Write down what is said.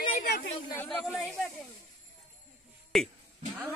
नहीं बैठेंगे।